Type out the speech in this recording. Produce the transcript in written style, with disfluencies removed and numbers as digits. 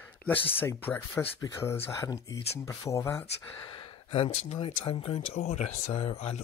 Let's just say breakfast because I hadn't eaten before that. And tonight I'm going to order, so I look